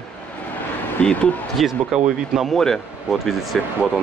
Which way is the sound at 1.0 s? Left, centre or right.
Centre.